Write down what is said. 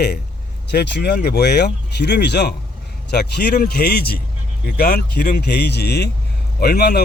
제일 중요한 게 뭐예요? 기름이죠. 자, 기름 게이지. 그러니까 기름 게이지 얼마나.